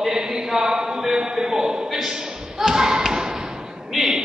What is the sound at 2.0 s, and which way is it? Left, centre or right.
Thump, right.